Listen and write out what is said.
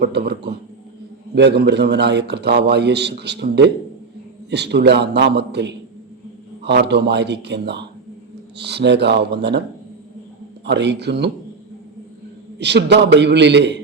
പ്പെട്ടവർക്കും വേഗം വരുന്നവനായ കർത്താവായ യേശു ക്രിസ്തുവിന്റെ നിസ്തുല നാമത്തിൽ ഹാർദവമായിരിക്കുന്ന സ്നേഹവന്ദനം അറിയിക്കുന്നു. വിശുദ്ധ ബൈബിളിലെ